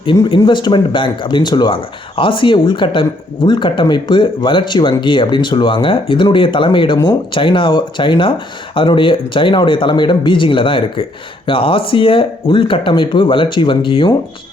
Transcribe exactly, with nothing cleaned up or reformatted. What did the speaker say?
இன் investment bank அப்படின்னு சொல்லுவாங்க. ஆசிய உள்கட்ட உள்கட்டமைப்பு வளர்ச்சி வங்கி அப்படின்னு சொல்லுவாங்க. இதனுடைய தலைமையிடமும் சைனா சைனா அதனுடைய சைனாவுடைய தலைமையிடம் பீஜிங்கில் தான் இருக்குது. ஆசிய உள்கட்டமைப்பு வளர்ச்சி வங்கியும்.